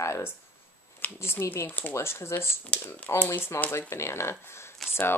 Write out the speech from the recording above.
It was just me being foolish because this only smells like banana. So.